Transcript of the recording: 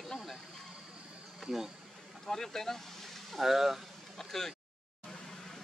នោះណា ណា អត់រៀបទៅហ្នឹង អឺ អត់ឃើញ។